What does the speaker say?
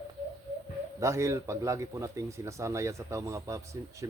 Dahil pag lagi po nating sinasanay yan sa tao, mga paps,